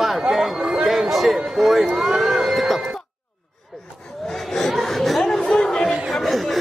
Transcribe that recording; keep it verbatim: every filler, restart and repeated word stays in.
Gang, gang shit, boy. Get the fuck. Let him sleep, damn it.